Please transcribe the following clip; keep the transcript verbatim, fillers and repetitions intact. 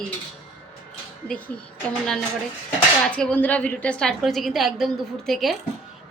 দেখি কেমন রান্না করে। তো আজকে বন্ধুরা ভিডিওটা স্টার্ট করেছি কিন্তু একদম দুপুর থেকে।